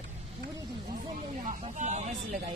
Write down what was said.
पूरे डिवीजन में यहाँ पर फ्लावर्स लगाए।